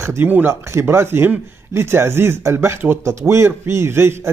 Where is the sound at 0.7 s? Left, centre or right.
Right.